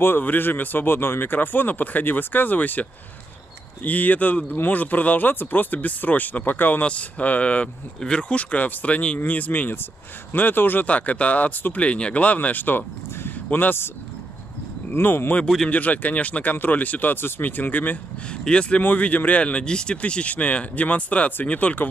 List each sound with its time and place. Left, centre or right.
0.0 s speech: left
6.8 s speech: left
14.9 s speech: left
15.4 s speech: centre
15.7 s speech: left
18.3 s speech: centre